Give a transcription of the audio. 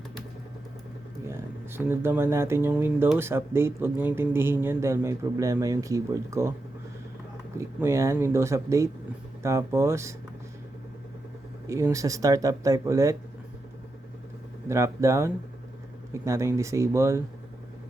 Yan. Sunod naman natin yung Windows Update. Huwag nyo intindihin yun dahil may problema yung keyboard ko. Click mo yan, Windows Update. Tapos, yung sa startup type ulit, drop down. Click natin yung disable.